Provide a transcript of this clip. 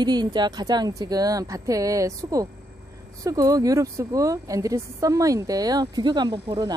일이 이제 가장 지금 밭에 수국, 유럽 수국, 엔드리스 썸머인데요. 규격 한번 보러.